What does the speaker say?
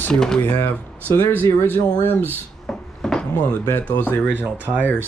See what we have. So there's the original rims. I'm willing to bet those are the original tires.